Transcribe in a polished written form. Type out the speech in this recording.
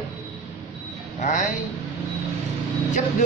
Đấy. Chất.